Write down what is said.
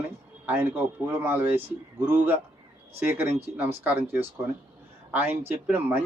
ఆయనకు ఒక పూలమాల వేసి గురువుగా స్వీకరించి నమస్కారం చేసుకొని ఆయన చెప్పిన మంచి.